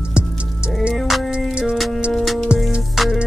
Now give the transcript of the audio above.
The way you're moving.